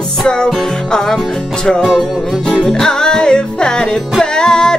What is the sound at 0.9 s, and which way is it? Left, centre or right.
Music, centre.